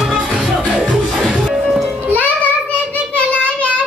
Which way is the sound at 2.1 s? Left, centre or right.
Left.